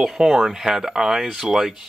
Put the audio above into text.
Horn had eyes like